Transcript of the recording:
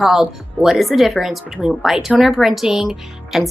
Called What is the Difference Between White Toner Printing and